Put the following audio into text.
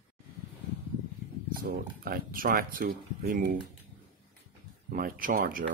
So I try to remove my charger.